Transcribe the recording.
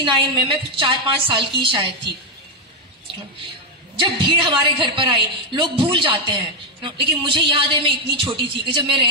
9 में मैं 4-5 साल की शायद थी जब भीड़ हमारे घर पर आई। लोग भूल जाते हैं, लेकिन मुझे याद है मैं इतनी छोटी थी कि जब मैं।